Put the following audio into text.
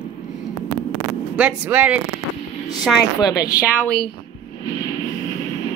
Let's let it shine for a bit, shall we?